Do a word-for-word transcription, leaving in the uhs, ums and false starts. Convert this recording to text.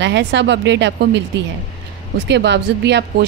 है, सब अपडेट आपको मिलती है। उसके बावजूद भी आप।